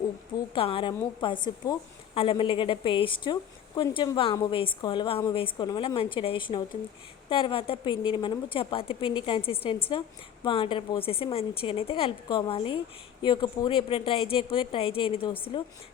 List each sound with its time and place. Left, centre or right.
0.5 s a woman's voice: left